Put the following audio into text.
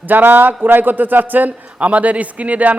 যারা ক্রয় করতে চাচ্ছেন, আমাদের স্ক্রিনে দেওয়া।